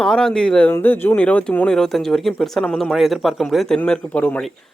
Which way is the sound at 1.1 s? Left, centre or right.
Left.